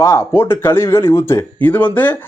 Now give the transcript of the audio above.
போட்டு கழுவி கழுவி ஊற்று. இது வந்து.